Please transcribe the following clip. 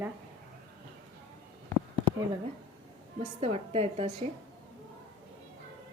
हे बघा, मस्त वाटत आहेत असे.